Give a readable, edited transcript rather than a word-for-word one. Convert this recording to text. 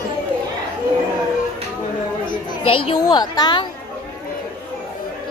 Dạy vua ta.